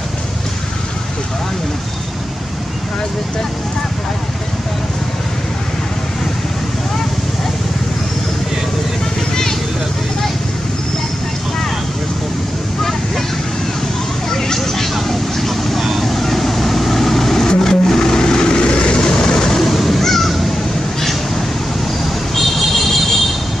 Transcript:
ទៅបានណា។ ហើយវាចេញ។